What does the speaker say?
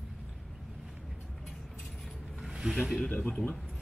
Ni cantik tu tak potong lah.